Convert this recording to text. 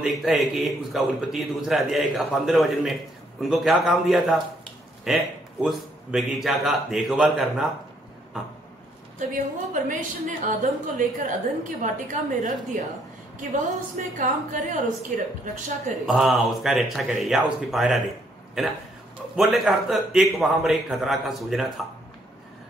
देखता है कि उसका उत्पत्ति दूसरा अध्याय का 15 वचन में उनको क्या काम दिया था, है उस बगीचा का देखभाल करना। हाँ। तब यहोवा परमेश्वर ने आदम को लेकर अदन की वाटिका में रख दिया कि वह उसमें काम करे और उसकी रक्षा करे। हाँ, उसका रक्षा करे या उसकी पहरा दे, है ना। बोलने का अर्थ एक वहां पर एक खतरा का सूचना था।